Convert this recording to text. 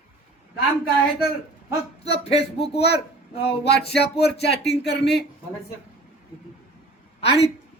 काम काय आहे तर फक्त फेसबुकवर, व्हॉट्सॲपवर चॅटिंग करणे आणि.